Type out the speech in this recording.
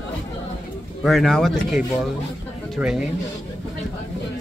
We're now at the cable train.